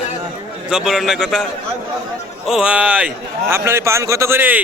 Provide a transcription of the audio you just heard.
জব্বর অন্যায় কথা। ও ভাই, আপনার এই পান কত করে?